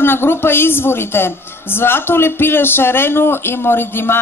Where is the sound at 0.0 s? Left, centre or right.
Left.